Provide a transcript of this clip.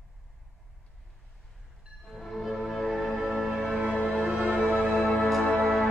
(no speech)